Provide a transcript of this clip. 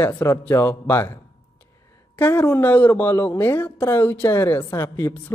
ក់ស្លុតចុះបាទ។ ការរស់នៅរបស់លោកអ្នកត្រូវចេះរក្សាភាព។